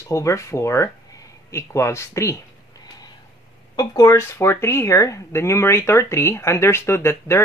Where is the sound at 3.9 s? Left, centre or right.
Left.